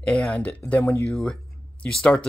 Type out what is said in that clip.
And then when you start the